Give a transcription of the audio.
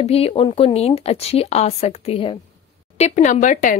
भी उनको नींद अच्छी आ सकती है। Tip number 10।